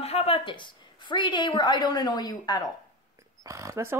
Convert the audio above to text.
How about this? Free day where I don't annoy you at all. That's